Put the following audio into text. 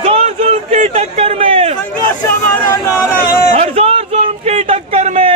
जोर जुल्म की टक्कर में, संघर्ष हमारा नारा है। हर जोर जुल्म की टक्कर में।